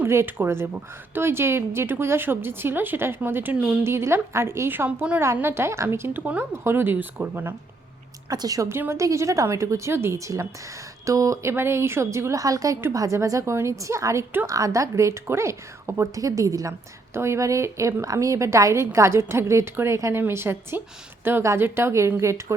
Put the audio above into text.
Great করে দেবো। তো ওই যেটুকু যা সবজি ছিল সেটার মধ্যে একটু নুন দিয়ে দিলাম। আর এই সম্পূর্ণ রান্নাটায় আমি কিন্তু কোনো হলুদ ইউজ করব না। আচ্ছা, সবজির মধ্যে কিছুটা টমেটো কুচিও দিয়েছিলাম। তো এবারে এই সবজিগুলো হালকা একটু ভাজা ভাজা করে নিচ্ছি, আর একটু আদা গ্রেট করে ওপর থেকে দিয়ে দিলাম। তো এবারে আমি এবার ডাইরেক্ট গাজরটা গ্রেট করে এখানে মেশাচ্ছি। তো গাজরটাও গ্রেট করে।